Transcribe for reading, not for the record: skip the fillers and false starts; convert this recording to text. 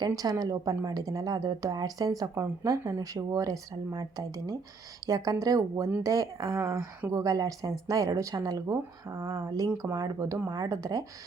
Second channel open ಮಾಡಿದ್ದೀನಲ್ಲ, ಅದರದ್ದು AdSense ಅಕೌಂಟ್ನ ನಾನು ಶಿವು ಅವ್ರ ಹೆಸ್ರಲ್ಲಿ ಮಾಡ್ತಾಯಿದ್ದೀನಿ. ಯಾಕಂದರೆ ಒಂದೇ ಗೂಗಲ್ ಆ್ಯಡ್ಸೆನ್ಸ್ನ ಎರಡು ಚಾನಲ್ಗೂ ಲಿಂಕ್ ಮಾಡ್ಬೋದು. ಮಾಡಿದ್ರೆ.